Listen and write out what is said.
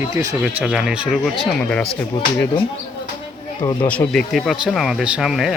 প্রীতি শুভেচ্ছা জানিয়ে শুরু করছি আমাদের আজকের প্রতিবেদন। তো দর্শক দেখতেই পাচ্ছেন আমাদের সামনে